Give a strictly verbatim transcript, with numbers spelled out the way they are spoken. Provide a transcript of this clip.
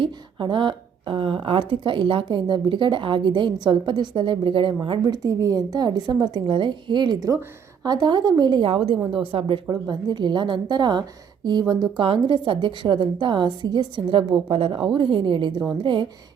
ಹಣ ಆರ್ಥಿಕ ಇಲಾಖೆಯಿಂದ ಬಿಡುಗಡೆ ಆಗಿದೆ, ಇನ್ನು ಸ್ವಲ್ಪ ದಿವಸದಲ್ಲೇ ಬಿಡುಗಡೆ ಮಾಡಿಬಿಡ್ತೀವಿ ಅಂತ ಡಿಸೆಂಬರ್ ತಿಂಗಳಲ್ಲೇ ಹೇಳಿದರು. ಅದಾದ ಮೇಲೆ ಯಾವುದೇ ಒಂದು ಹೊಸ ಅಪ್ಡೇಟ್ಗಳು ಬಂದಿರಲಿಲ್ಲ. ನಂತರ ಈ ಒಂದು ಕಾಂಗ್ರೆಸ್ ಅಧ್ಯಕ್ಷರಾದಂಥ ಸಿ ಎಸ್ ಚಂದ್ರಭೂಪಾಲರು ಅವರು ಏನು ಹೇಳಿದರು ಅಂದರೆ,